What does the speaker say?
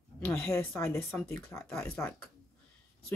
A hairstylist, something like that. It's like.